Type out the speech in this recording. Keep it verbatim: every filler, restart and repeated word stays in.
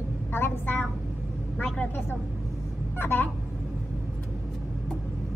eleven style micro pistol. Not bad.